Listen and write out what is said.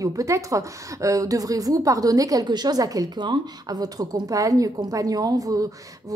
Peut-être devrez-vous pardonner quelque chose à quelqu'un, à votre compagne, compagnon,